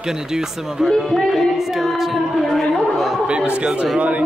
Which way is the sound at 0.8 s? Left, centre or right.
Centre.